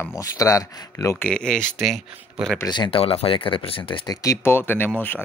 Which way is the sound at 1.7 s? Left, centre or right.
Centre.